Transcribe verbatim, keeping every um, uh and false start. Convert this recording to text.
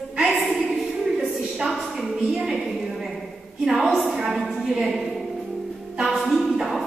Einstige Gefühl, dass die Stadt dem Meere gehöre, hinausgravitiere, darf nie wieder.